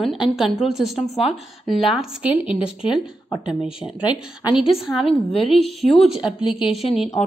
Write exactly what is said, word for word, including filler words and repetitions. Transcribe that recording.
And control system for large scale industrial automation, right? And it is having very huge application in